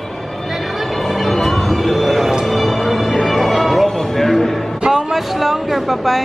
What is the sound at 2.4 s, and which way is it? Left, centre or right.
Music, centre.